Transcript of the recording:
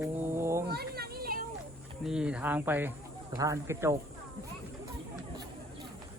ง นี่ทางไปสะพานกระจก